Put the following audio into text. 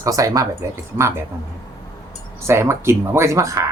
เขาใส่มาแบบใดก็สิมาแบบนั้น ใส่มากินมันก็สิมาฆ่า